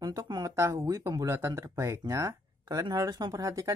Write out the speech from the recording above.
Untuk mengetahui pembulatan terbaiknya, kalian harus memperhatikan